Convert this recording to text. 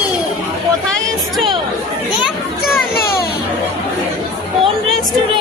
কোথায় এসছো? কোন রেস্টুরেন্ট?